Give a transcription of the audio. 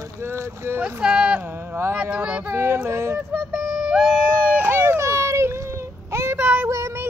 Good, good What's up? At the I got a river. feeling. Who's with me? Everybody with me.